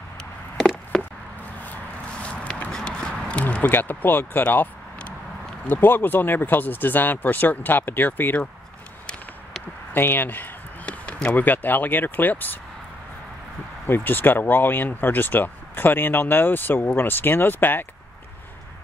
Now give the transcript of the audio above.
We got the plug cut off. The plug was on there because it's designed for a certain type of deer feeder. And now we've got the alligator clips. We've just got a raw end, or just a cut end on those, so we're going to skin those back.